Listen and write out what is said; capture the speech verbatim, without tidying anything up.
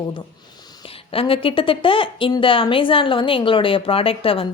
போதும். நாங்கள் கிட்டத்தட்ட இந்த அமேசானில் வந்து எங்களுடைய ப்ராடக்டை வந்து.